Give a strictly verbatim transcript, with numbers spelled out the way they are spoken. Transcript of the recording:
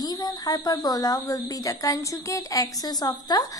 Given hyperbola will be the conjugate axis of the